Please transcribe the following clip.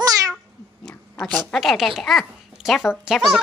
Yeah. Okay. Ah, careful, careful.